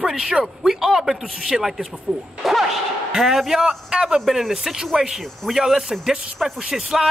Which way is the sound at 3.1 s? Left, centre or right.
Centre.